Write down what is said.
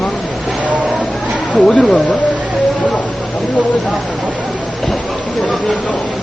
그 어디로 가는 거야?